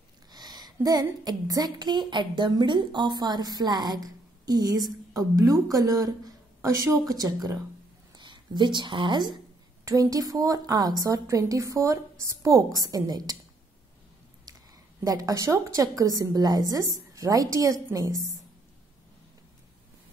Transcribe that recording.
Then exactly at the middle of our flag is a blue color Ashok Chakra, which has 24 arcs or 24 spokes in it. That Ashok Chakra symbolizes righteousness.